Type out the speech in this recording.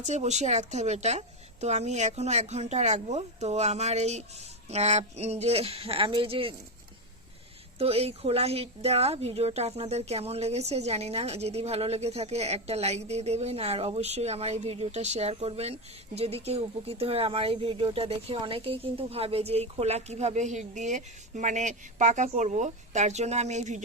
বসিয়ে রাখতে হবে এটা। তো আমি এখনও 1 ঘন্টা রাখবো। তো আমার এই যে আমি এই যে তো এই খোলা হিট দেওয়া ভিডিওটা আপনাদের কেমন লেগেছে জানি না, যদি ভালো লেগে থাকে একটা লাইক দিয়ে দেবেন, আর অবশ্যই আমার এই ভিডিওটা শেয়ার করবেন যদি কেউ উপকৃত হয় আমার এই ভিডিওটা দেখে। অনেকেই কিন্তু ভাবে যে এই খোলা কিভাবে হিট দিয়ে মানে পাকা করব, তার জন্য আমি এই ভিডিও।